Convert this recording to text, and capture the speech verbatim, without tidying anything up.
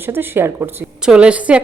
সাথে শেয়ার করছি। চলে এসেছি।